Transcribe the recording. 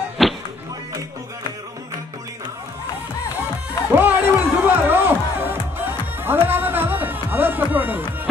ഓ അടിപൊളി, സൂപ്പർ. ഓ അതന്നെ അതന്നെ അതന്നെ, അതേ സ്റ്റെപ്പ് വേണ്ടത്.